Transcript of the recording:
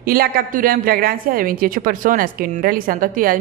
Y la captura en flagrancia de 28 personas que vienen realizando actividades